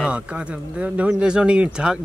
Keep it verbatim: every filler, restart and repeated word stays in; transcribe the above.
Oh God, no, there's no need to talk.